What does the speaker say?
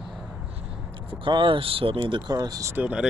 For cars, I mean, their cars are still not